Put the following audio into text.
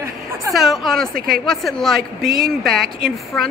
So honestly, Kate, what's it like being back in front